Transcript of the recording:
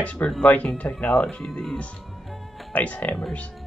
Expert Viking technology, these ice hammers.